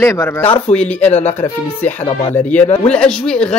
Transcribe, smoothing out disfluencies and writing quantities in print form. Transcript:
ليه بربع؟ تعرفوا يلي أنا نقرا في lycée حنبعل اريانا والأجواء.